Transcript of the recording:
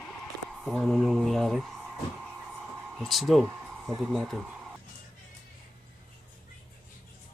Kung ano nangyayari. Let's go. Kabit natin.